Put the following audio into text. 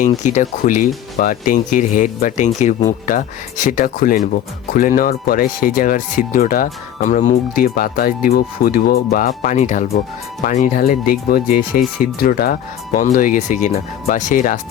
ট্যাঙ্কিটা খুলি বা ট্যাঙ্কির হেড বা ট্যাঙ্কির মুখটা সেটা খুলে নেব। খুলে নেওয়ার পরে সেই জায়গার ছিদ্রটা আমরা মুখ দিয়ে বাতাস দিব, ফু দিব বা পানি ঢালবো। পানি ঢালে দেখব যে সেই ছিদ্রটা বন্ধ হয়ে গেছে কিনা বা সেই রাস্তা।